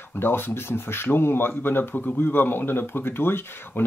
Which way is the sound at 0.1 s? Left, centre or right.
Left.